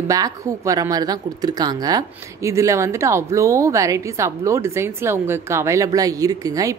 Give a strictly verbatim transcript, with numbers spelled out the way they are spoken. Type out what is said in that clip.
Back hook வர மாதிரி தான் கொடுத்துருக்காங்க. இதில் வந்துட்டு அவ்வளோ வெரைட்டிஸ், அவ்வளோ டிசைன்ஸில் உங்களுக்கு அவைலபிளாக இருக்குங்க.